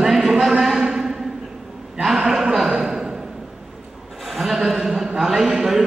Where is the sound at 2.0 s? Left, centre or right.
Centre.